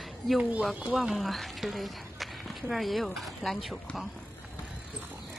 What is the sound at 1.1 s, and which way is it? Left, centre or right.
Speech, centre.